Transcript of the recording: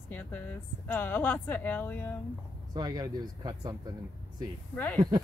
Miscanthus, lots of allium. So all you got to do is cut something and see. Right.